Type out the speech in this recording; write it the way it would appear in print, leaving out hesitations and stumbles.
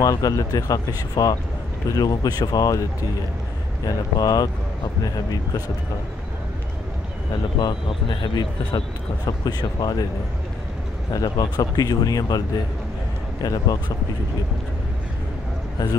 इस्तेमाल कर लेते हैं खाक शिफा, तो लोगों को शिफा हो जाती है। या अल्लाह पाक अपने हबीब का सदका, या अल्लाह पाक अपने हबीब का सदका सबको शिफा दे दे। या अल्लाह पाक सबकी झोलियाँ भर दे। या अल्लाह पाक सबकी झोलियाँ भर दे।